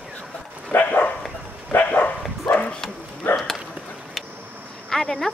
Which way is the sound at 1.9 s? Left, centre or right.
Left.